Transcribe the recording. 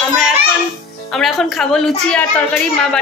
আমরা এখন খাবো লুচি আর তরকারি। মা।